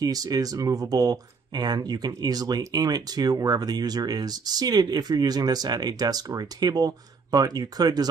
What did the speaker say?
Piece is movable and you can easily aim it to wherever the user is seated if you're using this at a desk or a table, but you could design